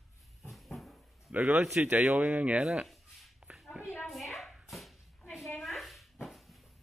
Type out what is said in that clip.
Để cái đó chạy vô nhẹ đó. Đâu có gì đâu nhẹ. Này về mà.